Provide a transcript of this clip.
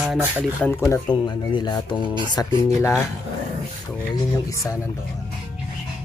Napalitan ko na tong ano nila, tong sapin nila. So yun yung isa nandoon.